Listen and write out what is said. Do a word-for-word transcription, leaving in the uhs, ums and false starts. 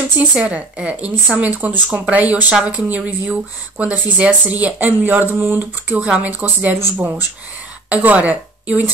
Muito sincera, inicialmente quando os comprei eu achava que a minha review, quando a fizesse, seria a melhor do mundo, porque eu realmente considero-os bons. Agora, eu